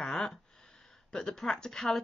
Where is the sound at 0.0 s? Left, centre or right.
Centre.